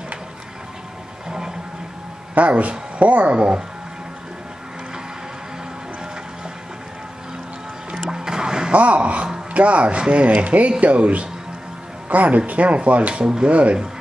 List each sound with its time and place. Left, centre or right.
2.3 s speech: right
3.3 s speech: right
7.9 s music: right
8.7 s speech: right
10.2 s speech: right